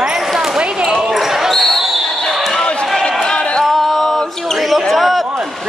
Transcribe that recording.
Ryan's not waiting. Oh, she only looked up.